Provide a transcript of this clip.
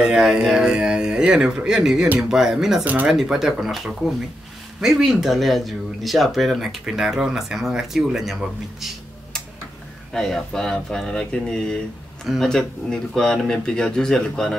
Hiyo ni mbaya. Mi nasemanga nipate ako na watoto 10, maybe nitalea juu nishapenda na kipenda roho, nasemanga kiula nyama bichi. Ai, hapana, hapana, lakini acha, nilikuwa nimempiga juzi, alikuwa.